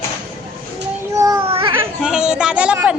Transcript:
हे दादाला पण.